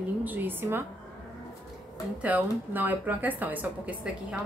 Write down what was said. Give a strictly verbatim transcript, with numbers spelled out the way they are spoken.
Lindíssima. Então, não é por uma questão, é só porque esse daqui realmente